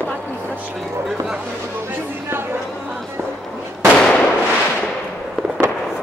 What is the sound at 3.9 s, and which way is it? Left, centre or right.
Firecracker, centre.